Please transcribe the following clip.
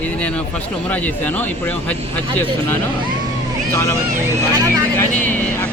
ఇది నేను ఫస్ట్ ఉమ్రా చేశాను, ఇప్పుడేమో హజ్ చేస్తున్నాను. చాలా వరకు బాగానే ఉంది. కానీ.